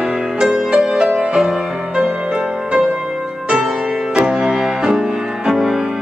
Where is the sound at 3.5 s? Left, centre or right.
Centre.